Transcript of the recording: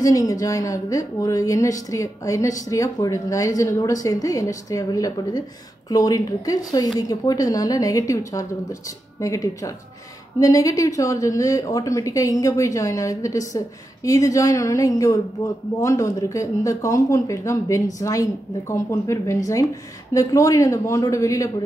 இங்கே ஜாயின் ஆகுது, ஒரு NH3 NH3யாக போயிடுது. இந்த ஹைட்ரஜன் இதோடு சேர்ந்து NH3யாக வெளியில் போயிடுது. குளோரின் இருக்குது. ஸோ இது இங்கே போயிட்டதுனால நெகட்டிவ் சார்ஜ் வந்துருச்சு. Negative charge. இந்த நெகட்டிவ் சார்ஜ் வந்து ஆட்டோமேட்டிக்காக இங்கே போய் ஜாயின் ஆகுது. That is இது ஜாயின் ஆனோன்னா இங்கே ஒரு பாண்ட் வந்திருக்கு. இந்த காம்பவுண்ட் பேர் தான் பென்சைன். இந்த காம்பவுண்ட் பேர் பென்சைன். இந்த குளோரின் அந்த பாண்டோட வெளியில் போயிடுது.